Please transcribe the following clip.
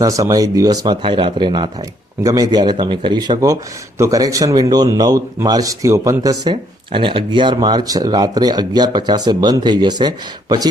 સમય દિવસમાં થાય, રાત્રે ના થાય, ગમે ત્યારે તમે કરી શકો. તો કરેક્શન વિન્ડો 9 માર્ચથી ઓપન થશે અને 11 માર્ચ રાત્રે 11:50એ બંધ થઈ જશે. પછી.